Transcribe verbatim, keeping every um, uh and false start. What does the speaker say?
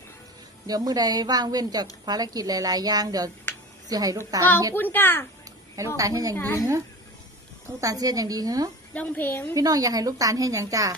เดี๋ยวมื้อใดว่างเว้นจากภารกิจหลาย ๆ อย่างเดี๋ยวสิให้ลูกตาลเฮ็ด ขอบคุณค่ะ ให้ลูกตาลเฮ็ดอย่างดีฮะลูกตาลเฮ็ดอย่างดีฮะ ร้องเพลง พี่น้องอยากให้ลูกตาลเฮ็ดหยังจ้า